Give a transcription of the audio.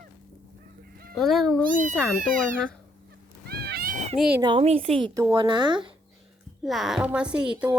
ตอนแรกตรงนู้นมี3ตัวนะคะ นี่น้องมี4ตัวนะ หลานออกมา4ตัว